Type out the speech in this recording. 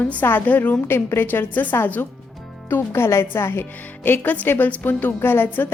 साधं रूम टेम्परेचरचं साजूक तूप घालायचं आहे. एकच टेबलस्पून तूप घालायचं.